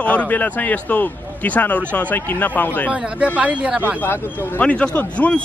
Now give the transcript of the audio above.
अरू बेला चाहिँ यस्तो किसानहरूसँग चाहिँ किन्न पाउँदैन, व्यापारी लिएर। अनि जस्तो जुन।